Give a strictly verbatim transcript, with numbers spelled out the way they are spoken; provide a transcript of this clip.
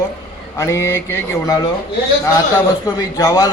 आणि केक घेऊन आलो. आता बसलो मी जेवायला.